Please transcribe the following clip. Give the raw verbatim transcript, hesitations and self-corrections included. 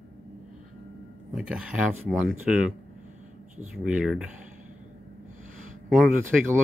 Like a half one too, which is weird. Wanted to take a look.